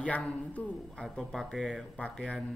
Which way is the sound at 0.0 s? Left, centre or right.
Centre.